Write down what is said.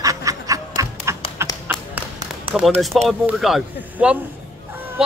Come on, there's 5 more to go. One.